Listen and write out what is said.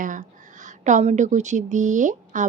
Tomato কুচি দিয়ে।